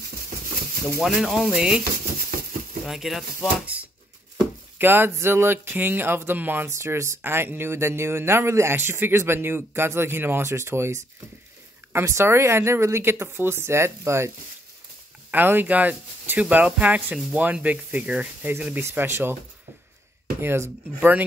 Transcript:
The one and only. Can I get out the box? Godzilla King of the Monsters. I knew the new, not really action figures, but new Godzilla King of the Monsters toys. I'm sorry I didn't really get the full set, but I only got two battle packs and one big figure. He's gonna be special. You know, it's burning.